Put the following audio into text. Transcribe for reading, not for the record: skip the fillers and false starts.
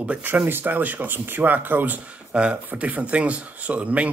Bit trendy, stylish. Got some QR codes for different things, sort of main.